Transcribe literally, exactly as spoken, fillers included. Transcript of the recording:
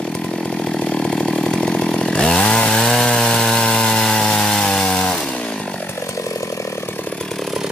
(no speech)